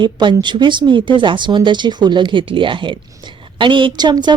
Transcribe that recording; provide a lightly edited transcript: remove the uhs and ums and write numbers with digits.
25 मी इथे जास्वंदाची फुलं घेतली आहेत आणि 1 चमचा.